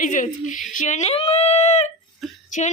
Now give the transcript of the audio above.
সোনামা।